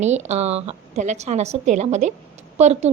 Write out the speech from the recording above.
आणि त्याला छान असं तेलामध्ये परतून.